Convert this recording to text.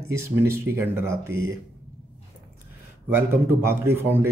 इस मिनिस्ट्री के अंडर आती है ये। Welcome to Bhaduri foundation.